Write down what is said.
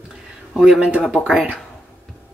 Obviamente me puedo caer.